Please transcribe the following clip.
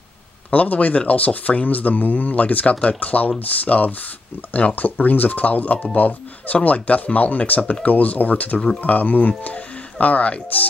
I love the way that it also frames the moon, like it's got the clouds of, you know, rings of clouds up above. Sort of like Death Mountain, except it goes over to the moon. Alright,